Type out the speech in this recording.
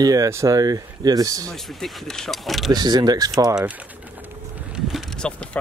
Yeah, so yeah, this is the most ridiculous shot hole. This is index 5. It's off the front.